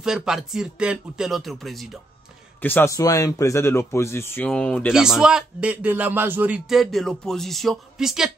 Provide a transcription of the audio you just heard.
Faire partir tel ou tel autre président. Que ça soit un président de l'opposition, de la Qu'il soit de la majorité, de l'opposition, puisque.